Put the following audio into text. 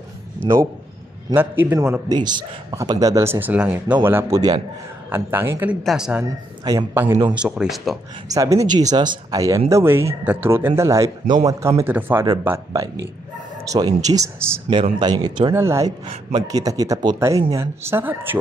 Nope. Not even one of these makapagdadala sa'yo sa langit. No, wala po diyan. Ang tanging kaligtasan ay ang Panginoong Hesukristo. Sabi ni Jesus, "I am the way, the truth, and the life. No one cometh to the Father but by me." So in Jesus, meron tayong eternal life. Magkita-kita po tayo niyan sa rapture.